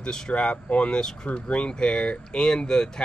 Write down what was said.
The strap on this Crew Green pair and the